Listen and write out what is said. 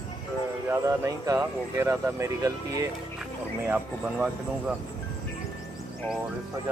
ज़्यादा नहीं कहा, वो कह रहा था मेरी गलती है और मैं आपको बनवा के दूँगा। और इस वजह।